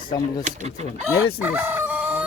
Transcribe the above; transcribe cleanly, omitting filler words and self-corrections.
İstanbul'da sıkıntı var. Neresindesin?